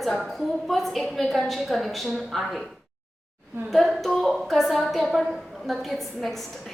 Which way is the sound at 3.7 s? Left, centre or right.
Centre.